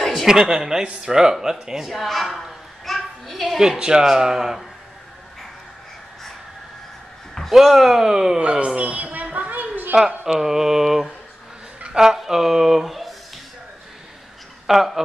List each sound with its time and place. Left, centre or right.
0.3 s speech: centre
1.9 s a woman's voice: centre
2.8 s a sound: centre
3.5 s speech: centre
7.5 s speech: centre
8.4 s a sound: right
9.9 s speech: centre
14.7 s a woman's voice: centre